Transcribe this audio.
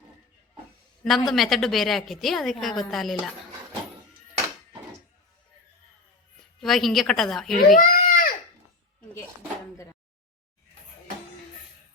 ನಮ್ದು ಮೆಥಡ್ ಬೇರೆ ಆಕೈತಿ, ಅದಕ್ಕೆ ಗೊತ್ತಾಗಲಿಲ್ಲ. ಇವಾಗ ಹಿಂಗೆ ಕಟ್ಟದ ಇಳ್ವಿ. ಹಿಂಗೆ ಗರಂ ಗರಂ.